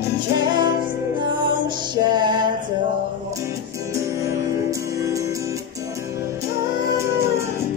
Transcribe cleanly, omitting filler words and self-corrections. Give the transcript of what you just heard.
Cast no shadow.